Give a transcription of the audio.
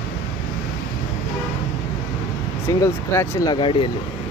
Single scratch ಇಲ್ಲ ಗಾಡಿಯಲ್ಲಿ.